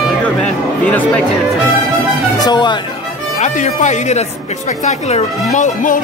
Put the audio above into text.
Good, man. Being a spectator today. So after your fight, you did a spectacular.